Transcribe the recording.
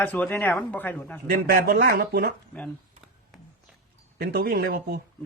สูตรเนี่ยมันบ่ใครหลุดนะสูตร เด่น8บนล่างนะปูเนาะ แม่น เป็นตัววิ่งเลยป่ะปู